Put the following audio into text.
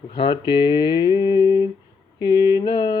ঘাটের কিনারে।